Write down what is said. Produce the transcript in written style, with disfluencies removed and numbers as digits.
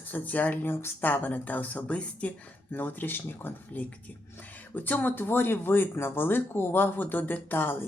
Соціальні обставини та особисті внутрішні конфлікти. У цьому творі видно велику увагу до деталей.